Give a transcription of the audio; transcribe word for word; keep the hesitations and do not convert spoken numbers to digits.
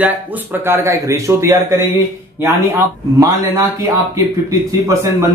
जाए उस प्रकार का एक रेशियो तैयार करेंगे। यानी आप मान लेना कि आपके तिरेपन परसेंट।